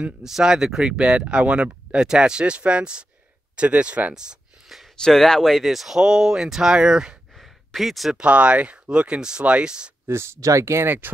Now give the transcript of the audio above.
Inside the Creekbed, I want to attach this fence to this fence. So that way this whole entire pizza pie looking slice, this gigantic